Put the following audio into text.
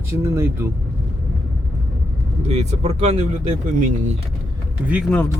Чи не знайду. Дивіться, паркани в людей поміняні. Вікна в